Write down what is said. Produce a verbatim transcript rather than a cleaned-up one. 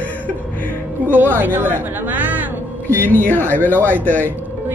กูก็ว่าอย่างนั้นแหละ หมดละมั้ง ผีหนีหายไปแล้วไอ้เตย